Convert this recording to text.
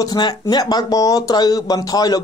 ថ្នាក់អ្នកបើកបរត្រូវបន្ថយល្